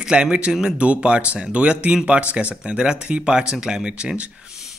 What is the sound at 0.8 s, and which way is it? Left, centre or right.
A man's voice, right.